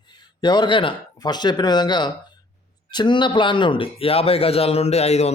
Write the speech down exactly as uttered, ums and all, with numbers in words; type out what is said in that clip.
ఎవరికైనా ఫస్ట్ చెప్పిన విధంగా చిన్న ప్లాన్ నుండి యాభై గజాల నుండి ఐదు వందల.